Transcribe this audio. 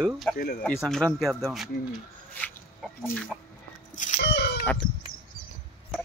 ఈ సంక్రాంతికి వేద్దాం.